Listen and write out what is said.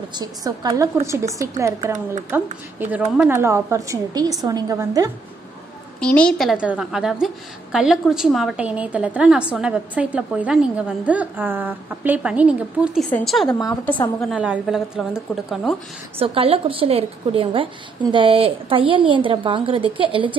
So Kallakurichi டிஸ்ட்ரிக்டில் இருக்கிறவங்களுக்கு இது ரொம்ப நல்ல ஆப்பர்ச்சுனிட்டி. ஸோ நீங்கள் வந்து இணையதளத்தில் தான், அதாவது கள்ளக்குறிச்சி மாவட்ட இணையதளத்தில் நான் சொன்ன வெப்சைட்டில் போய் தான் நீங்கள் வந்து அப்ளை பண்ணி நீங்கள் பூர்த்தி செஞ்சு அதை மாவட்ட சமூக நல அலுவலகத்தில் வந்து கொடுக்கணும். ஸோ கள்ளக்குறிச்சியில் இருக்கக்கூடியவங்க இந்த தையல் இயந்திரம் வாங்குறதுக்கு எலிஜிபிள்.